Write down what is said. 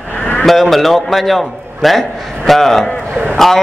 មើលមកលោកមកញោមណា។ បើអង្គ